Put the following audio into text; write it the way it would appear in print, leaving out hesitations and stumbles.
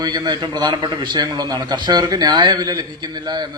ഏറ്റവും പ്രധാനപ്പെട്ട വിഷയങ്ങളിലൊന്നാണ് കർഷകർക്ക് ന്യായവില ലഭിക്കുന്നില്ല.